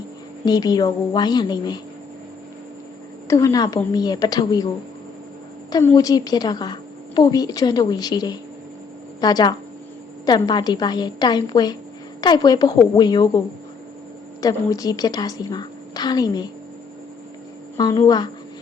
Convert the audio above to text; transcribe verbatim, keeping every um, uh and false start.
နေပြည်တော်ကိုဝိုင်းရံလိမ့်မယ်။သူဝနာဘုံမီရဲ့ပထဝီကိုတမိုးကြီးပြတ်တာကပိုပြီးအကျွမ်းတဝင်ရှိတယ်။ဒါကြောင့်တံပါတီပါရဲ့တိုင်ပွဲတိုက်ပွဲပဟုဝင်ရိုးကိုတမိုးကြီးပြတ်တာစီမှာထားလိမ့်မယ်။မောင်တို့က။